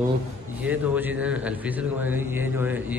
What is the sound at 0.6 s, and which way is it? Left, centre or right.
A man's voice, centre.